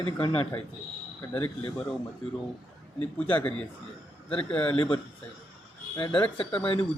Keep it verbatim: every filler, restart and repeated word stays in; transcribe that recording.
એની ગણના થાય છે કે દરેક લેબરો, મજૂરોની પૂજા કરીએ છીએ દરેક લેબર સાઈડ અને દરેક સેક્ટરમાં એની.